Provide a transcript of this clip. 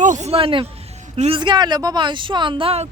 Olsun annem. Rüzgar'la baban şu anda.